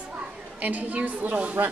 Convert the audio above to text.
And he used little runt.